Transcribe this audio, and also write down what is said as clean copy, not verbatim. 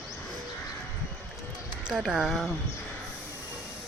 Tata.